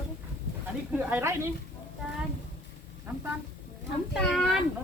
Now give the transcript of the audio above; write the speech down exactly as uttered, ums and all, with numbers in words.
อันนี้คือไอไรนี่ น้ำตาล น้ำตาล